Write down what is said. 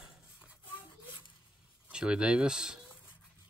Chili Davis.